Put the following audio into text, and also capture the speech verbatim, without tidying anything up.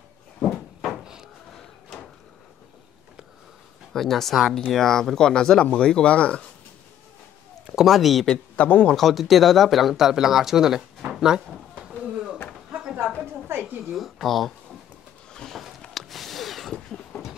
Nhà sàn thì vẫn còn là rất là mới cô bác ạ. Có má gì phải ta bóng hoàn khâu tê đó đó phải lăng ta phải lăng áo chưa này này. Này. Ờ.